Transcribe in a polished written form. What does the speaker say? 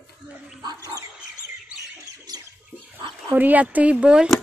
और या तू ही बोल।